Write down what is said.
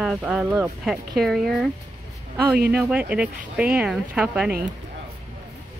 Have a little pet carrier. Oh, you know what? It expands. How funny.